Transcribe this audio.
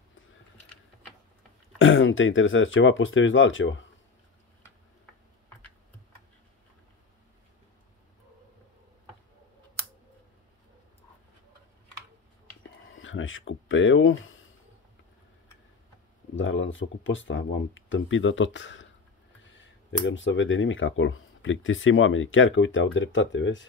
Nu te interesează ceva, poți să te uiți la altceva. Hai și cu P-ul. Dar l-am făcut pe ăsta, m-am tâmpit de tot. Cred că nu se vede nimic acolo. Plictisim oamenii, chiar că uite, au dreptate, vezi?